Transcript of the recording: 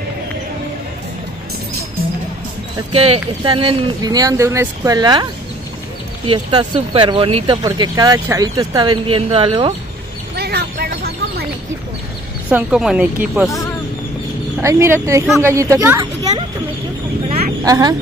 Es que vinieron de una escuela y está súper bonito porque cada chavito está vendiendo algo. Bueno, pero son como en equipo. Son como en equipos. Ah. Ay, mira, te dejé un gallito aquí. Yo lo que me quiero comprar. Ajá.